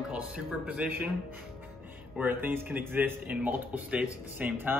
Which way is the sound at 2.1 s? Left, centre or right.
Centre.